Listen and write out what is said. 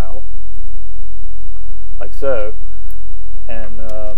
Like so, and